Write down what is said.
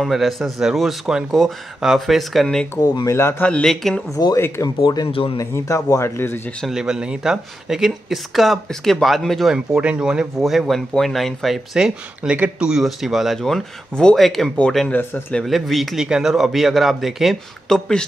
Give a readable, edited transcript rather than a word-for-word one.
में रेजिस्टेंस ज़रूर इस कॉइन को फेस करने को मिला था, लेकिन वो एक इम्पोर्टेंट जोन नहीं था, वो hardly rejection level नहीं था। लेकिन इसके बाद में जो इम्पोर्टेंट जोन है वो है 1.95 से लेकर 2 USD वाला जोन, वो एक important resistance level है वीकली के अंदर। अभी अगर आप देखें तो